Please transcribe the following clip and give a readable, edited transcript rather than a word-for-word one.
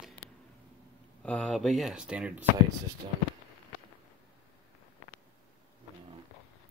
But yeah, standard sight system.